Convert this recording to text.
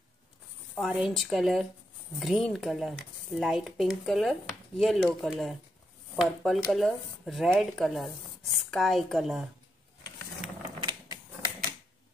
Orange color, green color, light pink color, yellow color, purple color, red color, sky color.